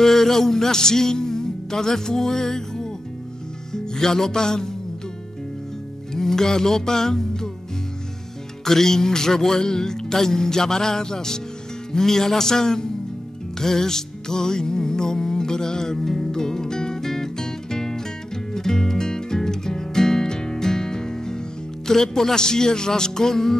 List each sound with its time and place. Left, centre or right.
0.0 s music: centre
6.1 s speech: centre
8.6 s speech: centre
16.3 s music: centre